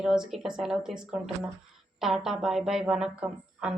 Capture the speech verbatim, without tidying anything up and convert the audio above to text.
రోజుకి ఇక సెలవు తీసుకుంటున్నా. Tata, bye bye, vanakkam.